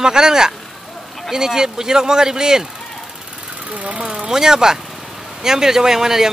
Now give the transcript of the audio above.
Makanan nggak? Ini cilok mau nggak dibeliin? Lu nggak mau. Maunya apa? Ini ambil coba yang mana dia.